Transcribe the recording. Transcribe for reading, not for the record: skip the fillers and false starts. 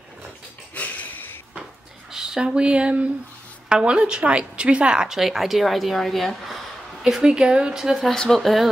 Shall we, I want to try, to be fair, actually, idea. If we go to the festival early,